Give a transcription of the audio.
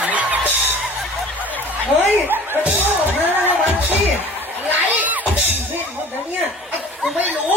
เฮ้ยมันโง่มามาสิ อะไร เห็นหมดแล้วเนี่ย กูไม่รู้